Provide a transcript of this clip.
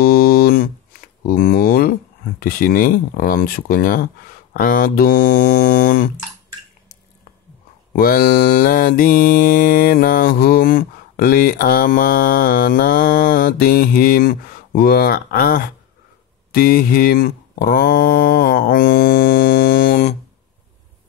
Humul di sini lam sukunnya adun. Walladzina hum li amanatihim wa ahdihim ra'un.